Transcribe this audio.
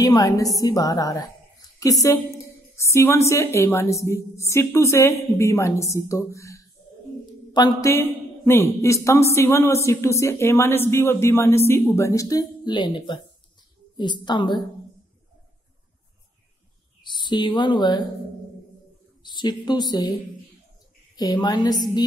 Minus सी बाहर आ रहा है। किससे? C1 से a minus B, C2 से b minus सी। तो पंक्ति नहीं, स्तंभ C1 व C2 से a minus B व b minus सी उभयनिष्ठ लेने पर, स्तंभ C1 व C2 से a minus B।